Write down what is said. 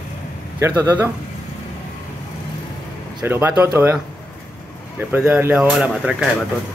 ¿Cierto, Toto? Se nos va Toto, ¿verdad? Después de haberle dado a la matraca se va Toto.